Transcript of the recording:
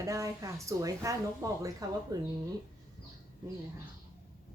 ได้ค่ะ สวยค่ะนกบอกเลยค่ะว่าผืนนี้ นี่เลยค่ะ